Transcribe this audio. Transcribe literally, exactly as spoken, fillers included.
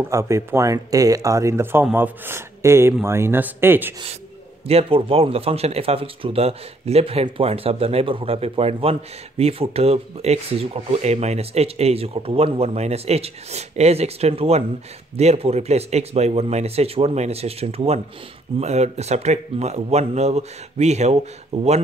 Of a point A are in the form of a minus h. Therefore, bound the function f of x to the left hand points of the neighborhood of a point one. We put uh, x is equal to a minus h, a is equal to one, one minus h. As x tend to one, therefore replace x by one minus h, one minus h tend to one. Uh, subtract one, uh, we have one.